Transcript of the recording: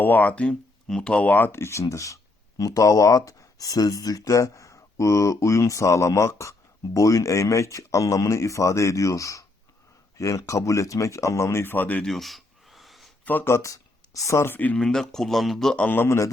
Mutavaati, mutavaat içindir. Mutavaat sözlükte uyum sağlamak, boyun eğmek anlamını ifade ediyor. Yani kabul etmek anlamını ifade ediyor. Fakat sarf ilminde kullanıldığı anlamı nedir?